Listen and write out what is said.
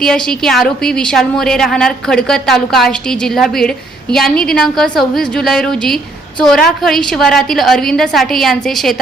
अशी की आरोपी विशाल मोरे, राहणार खडकत, तालुका आष्टी, जिल्हा बीड यांनी दिनांक 26 जुलै रोजी चोराखळी शिवारातील अरविंद साठे यांचे शेतात.